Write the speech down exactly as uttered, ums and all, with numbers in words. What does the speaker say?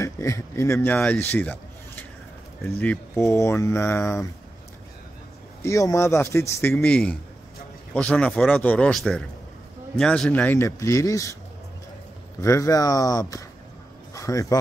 Είναι μια αλυσίδα. Λοιπόν, η ομάδα αυτή τη στιγμή όσον αφορά το ρόστερ μοιάζει να είναι πλήρης. Βέβαια.